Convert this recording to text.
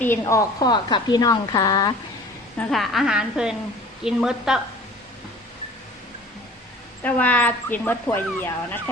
ตีนออกคอกค่ะพี่น้องค่ะ นะคะ อาหารเพิ่นกินหมด แต่ว่ากินหมดถ้วยเดียวนะคะ